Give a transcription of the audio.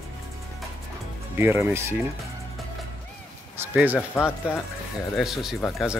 Birra Messina. Spesa fatta e adesso si va a casa.